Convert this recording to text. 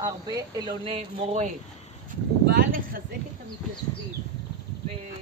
הרבה אלוני מורה. הוא בא לחזק את המתיישבים.